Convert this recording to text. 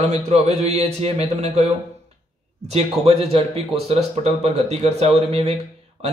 મિત્રો, હવે જોઈએ છીએ, મેં તમને કહ્યું જે ખૂબ જ ઝડપી કોષરસ પટલ પર ગતિ કરશે આ ઉર્મિ વેગ.